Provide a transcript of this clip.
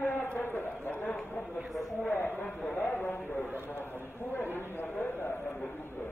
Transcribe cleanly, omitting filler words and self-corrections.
Oua Frontona, donc je commence mon discours, Louis Fontaine,